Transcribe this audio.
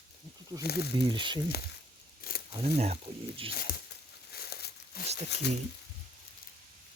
Ну, тут уже є більший, але не поїджений. Ось такий.